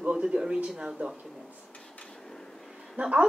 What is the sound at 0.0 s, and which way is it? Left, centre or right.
Speech, right.